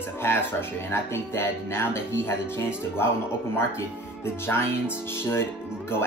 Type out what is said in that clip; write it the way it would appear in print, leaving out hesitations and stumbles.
A pass rusher, and I think that now that he has a chance to go out on the open market, the Giants should go.